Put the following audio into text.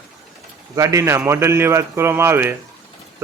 ગાડીના મોડલની વાત કરવામાં આવે.